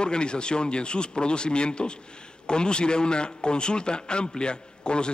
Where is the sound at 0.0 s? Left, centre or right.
Left.